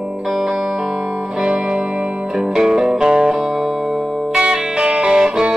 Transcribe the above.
(no speech)